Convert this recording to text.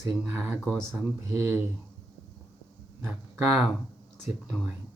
สิงหาโกสัมพี ดับ 9 10 หน่วย